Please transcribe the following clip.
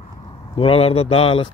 Buralarda dağlık.